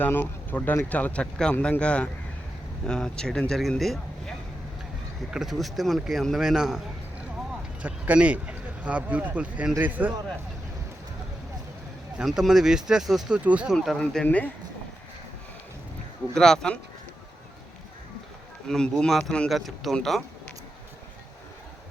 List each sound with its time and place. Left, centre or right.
0.0 s speech: left; by 6.8 s centre
7.8 s speech: centre
12.2 s speech: centre
13.4 s speech: centre
14.0 s speech: centre
14.3 s speech: left
16.3 s speech: centre
18.7 s speech: centre
19.5 s speech: centre